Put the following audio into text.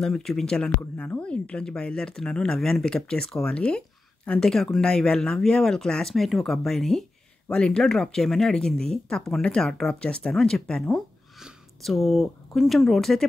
మీకు చూపించాలనుకుంటున్నాను. ఇంట్లోంచి బయలుదేరుతున్నాను, నవ్యాని పికప్ చేసుకోవాలి. అంతేకాకుండా ఈవేళ నవ్య వాళ్ళ క్లాస్మేట్ని ఒక అబ్బాయిని వాళ్ళ ఇంట్లో డ్రాప్ చేయమని అడిగింది. తప్పకుండా డ్రాప్ చేస్తాను అని చెప్పాను. సో కొంచెం రోడ్స్ అయితే